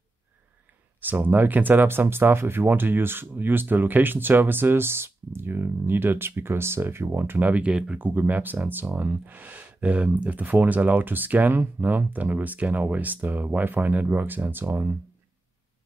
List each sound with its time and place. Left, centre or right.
1.0 s speech: right
8.0 s speech: right